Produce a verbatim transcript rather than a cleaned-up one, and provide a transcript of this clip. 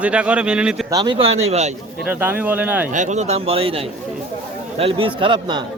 যেটা করে মেনে নিতে। দামই কয় নাই ভাই। এটার দামই বলে নাই। হ্যাঁ, কোনো দাম বলেই নাই। তাহলে বীজ খারাপ না।